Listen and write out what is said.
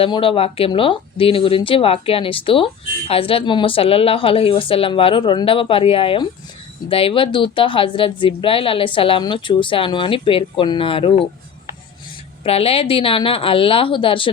13వ వాక్యంలో దీని గురించి వ్యాఖ్యానిస్తూ హజ్రత్ ముహమ్మద్ సల్లల్లాహు అలైహి వసల్లం వారు రెండవ పర్యాయం దైవదూత హజ్రత్ జిబ్రాయిల్ అలైహిస్సలాంను చూశాను అని పేర్కొన్నారు. ప్రళయ దినాన అల్లాహు దర్శనం.